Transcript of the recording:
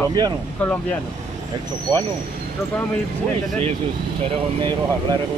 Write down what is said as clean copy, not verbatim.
Colombiano. Colombiano. El chocoano. Chocoano muy difícil de entender. Uy, sí, eso, escuchar a esos negros hablar eso.